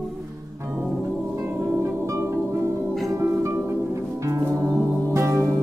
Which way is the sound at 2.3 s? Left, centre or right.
Right.